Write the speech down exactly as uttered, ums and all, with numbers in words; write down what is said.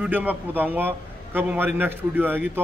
Video में आपको बताऊंगा कब हमारी नेक्स्ट वीडियो आएगी। तो।